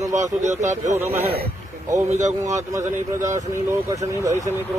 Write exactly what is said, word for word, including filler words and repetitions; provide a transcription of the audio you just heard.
वास्तु देवताभ्यो नमः। ओम इदगुं आत्मशनि प्रजाशनि लोकशनि भैशनि।